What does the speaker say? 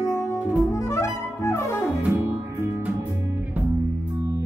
(no speech)